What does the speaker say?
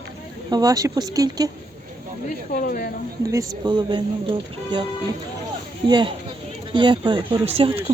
А ваші по скільки? 2,5. 2,5, добре, дякую. Є поросятка.